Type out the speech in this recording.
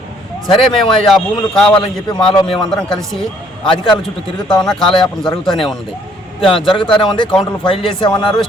సరే, మేము ఆ భూములు కావాలని చెప్పి మాలో మేమందరం కలిసి అధికారుల చుట్టూ తిరుగుతా ఉన్నా కాలయాపన జరుగుతూనే ఉంది. కౌంటర్లు ఫైల్ చేసామన్నారు.